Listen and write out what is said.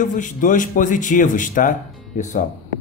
2 positivos, tá, pessoal?